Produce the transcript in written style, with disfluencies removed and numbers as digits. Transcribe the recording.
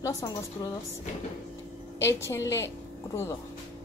Los hongos crudos, échenle crudo.